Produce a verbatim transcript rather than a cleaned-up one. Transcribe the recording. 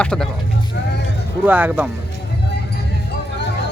দেখো পুরো একদম।